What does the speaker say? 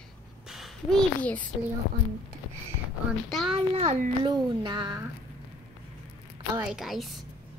Previously on Tala Luna. Alright, guys.